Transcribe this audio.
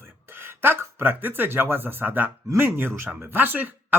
Tak w praktyce działa zasada: my nie ruszamy waszych, a